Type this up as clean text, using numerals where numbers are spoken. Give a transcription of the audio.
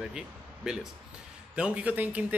Aqui? Beleza. Então o que que eu tenho que entender?